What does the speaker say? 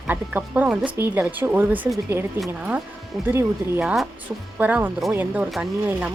அதுக்கப்புறம் வந்து ஸ்பீடில் வச்சு ஒரு விசில் விட்டு எடுத்திங்கன்னா உதிரி உதிரியாக சூப்பராக வந்துடும். எந்த ஒரு தண்ணியும் இல்லாமல்.